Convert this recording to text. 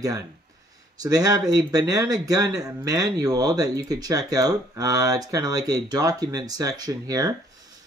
Gun. So they have a banana gun manual that you could check out. It's kind of like a document section here.